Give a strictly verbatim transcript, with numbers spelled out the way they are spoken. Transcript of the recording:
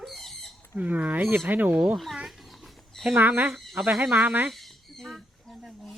ไหนหยิบให้หนู ให้ม้าไหมเอาไปให้ม้าไหม